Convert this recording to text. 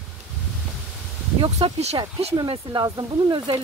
Yoksa pişer. Pişmemesi lazım. Bunun özelliği.